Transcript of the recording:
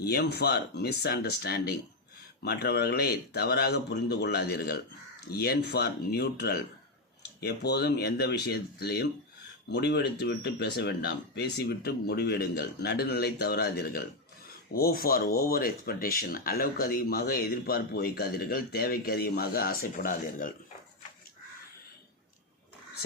M for misunderstanding. மற்றவர்களை தவறாக புரிந்து கொள்ளாதீர்கள். N for neutral. எப்போதும் எந்த விஷயத்திலையும் முடிவெடுத்துவிட்டு பேச வேண்டாம். பேசிவிட்டு முடிவெடுங்கள். நடுநிலை தவறாதீர்கள். ஓ for over expectation. அளவுக்கு அதிகமாக எதிர்பார்ப்பு வைக்காதீர்கள். தேவைக்கு அதிகமாக ஆசைப்படாதீர்கள்.